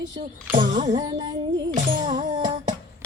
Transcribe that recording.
നാളണഞ്ഞിതാ.